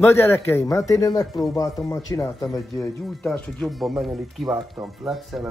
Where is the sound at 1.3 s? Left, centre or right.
Centre.